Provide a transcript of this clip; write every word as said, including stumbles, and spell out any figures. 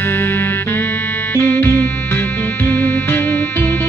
(no speech)